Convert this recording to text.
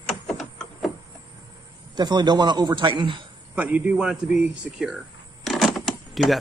Definitely don't want to over tighten, but you do want it to be secure. Do that.